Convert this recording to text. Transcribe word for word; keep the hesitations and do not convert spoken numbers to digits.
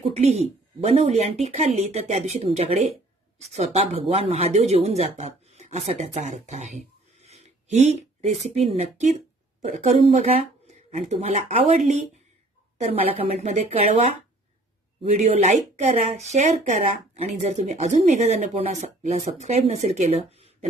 कुठलीही बनवली आणि ती खाल्ली तर त्या दिवशी तुमच्याकडे स्वतः भगवान महादेव जेवून जातात असा त्याचा अर्थ आहे. ही रेसिपी नक्की करून बघा आणि तुम्हाला आवडली तर मला कमेंटमध्ये कळवा. व्हिडिओ लाईक करा, शेअर करा आणि जर तुम्ही अजून मेघाज अन्नपूर्णाला सबस्क्राईब नसेल केलं तर.